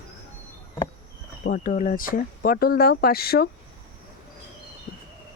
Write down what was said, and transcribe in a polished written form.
পটল আছে, পটল দাও 500।